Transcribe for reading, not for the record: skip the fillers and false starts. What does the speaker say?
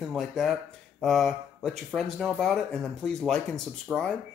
Like that. Let your friends know about it, and then please like and subscribe.